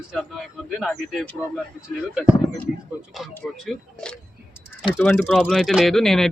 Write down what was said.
అర్థమైపోద్ది. నాకైతే ఏ ప్రాబ్లం అనిపించలేదు. ఖచ్చితంగా తీసుకోవచ్చు, కొనుక్కోవచ్చు. ఎటువంటి ప్రాబ్లం అయితే లేదు. నేనైతే.